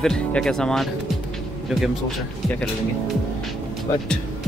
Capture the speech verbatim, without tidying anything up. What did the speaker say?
फिर क्या क्या सामान जो कि हम सोच रहे हैं क्या क्या ले लेंगे, बट।